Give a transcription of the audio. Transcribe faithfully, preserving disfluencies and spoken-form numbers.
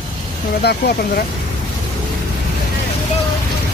बघा, दाखवू आपण जरा.